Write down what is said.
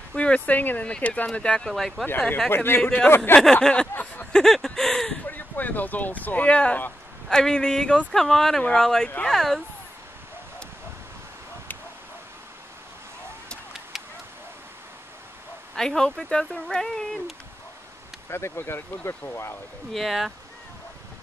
We were singing and the kids on the deck were like, what the heck are they doing? What are you playing those old songs for? I mean, the Eagles come on and we're all like, yes. I hope it doesn't rain. I think we're good for a while, I think. Yeah.